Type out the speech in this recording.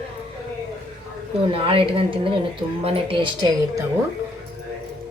ಇವು ನಾಳೆ ಇಟ್ಕೊಂಡು ತಿಂದರೆ ಇನ್ನೂ ತುಂಬಾ ಟೇಸ್ಟಿಯಾಗಿರ್ತಾವೆ.